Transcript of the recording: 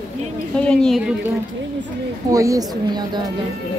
Да я не иду, да. О, есть у меня, да.